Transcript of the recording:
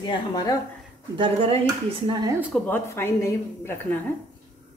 यह हमारा दरदरा ही पीसना है, उसको बहुत फाइन नहीं रखना है।